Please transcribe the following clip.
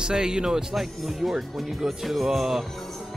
Say, you know, it's like New York when you go to.